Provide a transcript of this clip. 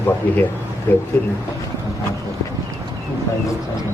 บัติเหตุเกิดขึ้น ประชาชน ผู้ใช้รถใช้ถนน